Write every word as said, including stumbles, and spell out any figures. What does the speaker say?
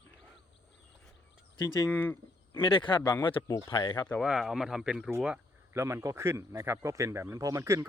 จริงๆไม่ได้คาดหวังว่าจะปลูกไผ่ครับ แต่ว่าเอามาทำเป็นรั้วแล้วมันก็ขึ้นนะครับ ก็เป็นแบบนั้นพอมันขึ้น